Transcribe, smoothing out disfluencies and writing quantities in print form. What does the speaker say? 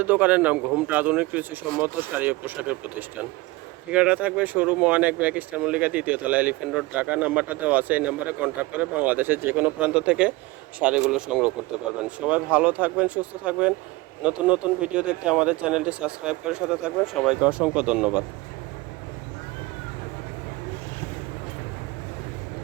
দোকানের নাম ঘোমটা আধুনিক রুচিসম্মত শাড়ি ও পোশাকের প্রতিষ্ঠান। ঠিকানা থাকবে শোরুম 1 1 ব্যাক, ইস্টার্ন মল্লিকা, দ্বিতীয় তলা, এলিফেন্ট রোড, ঢাকা। নাম্বারটা দেওয়া আছে, এই নাম্বারে কন্ট্যাক্ট করে বাংলাদেশের যে কোনো প্রান্ত থেকে শাড়িগুলো সংগ্রহ করতে পারবেন। সবাই ভালো থাকবেন, সুস্থ থাকবেন। নতুন নতুন ভিডিও দেখতে আমাদের চ্যানেলটি সাবস্ক্রাইব করে সাথে থাকবেন। সবাইকে অসংখ্য ধন্যবাদ।